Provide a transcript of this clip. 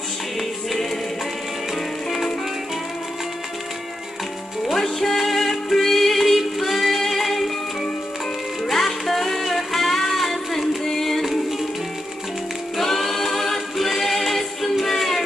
She said. Wash her pretty face, dry her eyes, and then God bless America.